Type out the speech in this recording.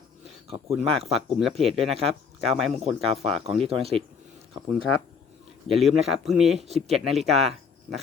ขอบคุณมากฝากกลุ่มและเพจด้วยนะครับก้าวไม้มงคลกาฝากของที่ธนสิทธิ์ขอบคุณครับ อย่าลืมนะครับพรุ่งนี้ 17 นาฬิกานะ